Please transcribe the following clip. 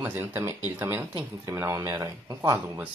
Mas ele também não tem que incriminar o Homem-Aranha. Concordo com você.